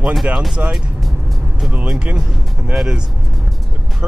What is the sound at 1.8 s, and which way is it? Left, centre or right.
Speech, centre.